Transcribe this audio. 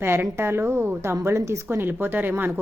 పేరెంటాలు తాంబూలం తీసుకొని వెళ్ళిపోతారేమో.